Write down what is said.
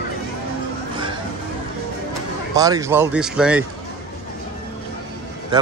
Paríž Walt Disney.